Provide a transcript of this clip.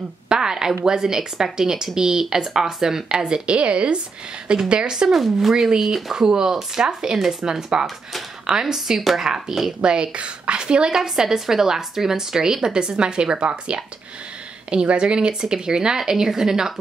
But I wasn't expecting it to be as awesome as it is. Like, there's some really cool stuff in this month's box. I'm super happy. Like, I feel like I've said this for the last 3 months straight, but this is my favorite box yet. And you guys are gonna get sick of hearing that, and you're gonna not